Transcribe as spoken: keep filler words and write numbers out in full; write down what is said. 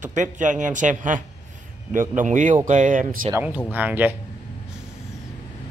Trực tiếp cho anh em xem ha. Được đồng ý ok em sẽ đóng thùng hàng về.